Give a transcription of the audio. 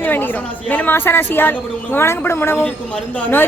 வேண்டுகிறோம். மேலும் ஆசானாசியால் வழங்கப்படும் உணவும் நோய்.